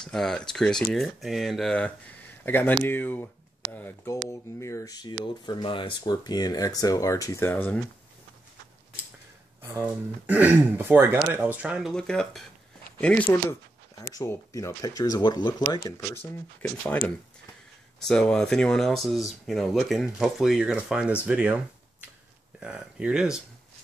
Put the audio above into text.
It's Chris here, and I got my new gold mirror shield for my Scorpion EXO R2000. Before I got it, I was trying to look up any sort of actual, pictures of what it looked like in person. Couldn't find them. So if anyone else is, looking, hopefully you're going to find this video. Here it is.